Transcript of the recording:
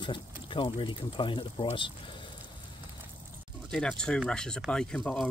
Can't really complain at the price. I did have two rashers of bacon, but I